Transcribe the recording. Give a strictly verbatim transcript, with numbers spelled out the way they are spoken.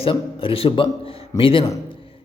ரிஷபம், மிதுனம்.